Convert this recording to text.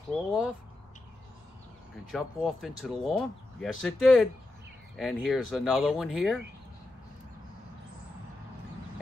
Crawl off and jump off into the lawn. Yes, it did. And here's another one here.